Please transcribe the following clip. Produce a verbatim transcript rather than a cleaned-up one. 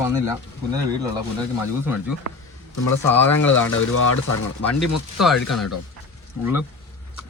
വന്നില്ല. കുഞ്ഞിനെ വീട്ടിലുള്ള കുഞ്ഞിലേക്ക് മജൂസ് മേടിച്ചു. നമ്മുടെ സാധനങ്ങൾ താണ്ട ഒരുപാട് സാധനങ്ങൾ. വണ്ടി മൊത്തം അഴുക്കാണ് കേട്ടോ. ഉള്ളു.